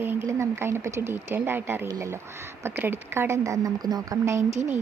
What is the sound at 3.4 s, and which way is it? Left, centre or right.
Speech, right.